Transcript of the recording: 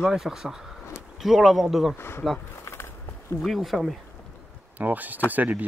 On va faire ça. Toujours l'avoir devant, là. Ouvrir ou fermer. On va voir si cette selle est bien.